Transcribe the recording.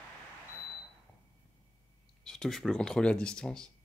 Surtout que je peux le contrôler à distance.